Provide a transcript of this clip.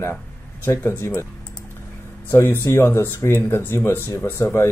Now, check consumer. So you see on the screen consumer survey.